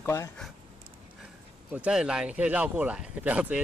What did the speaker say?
乖，我叫你来，你可以绕过来，不要直接。